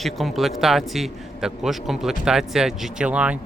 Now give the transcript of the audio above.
Комплектації, також комплектація GT Line.